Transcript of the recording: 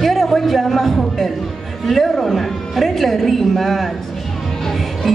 E re go jewa magopelo le rona re tle re imatse.